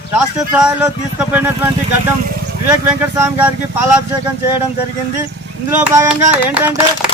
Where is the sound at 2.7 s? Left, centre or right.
Centre.